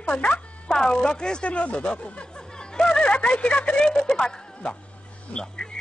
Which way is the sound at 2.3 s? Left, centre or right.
Centre.